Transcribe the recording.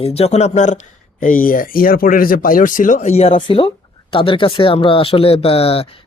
যখন আপনার এই এয়ারপোর্টের যে পাইলট ছিল, ইয়ারা ছিল, তাদের কাছে আমরা আসলে।